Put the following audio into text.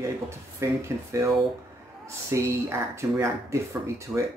Able to think and feel, see, act and react differently to it.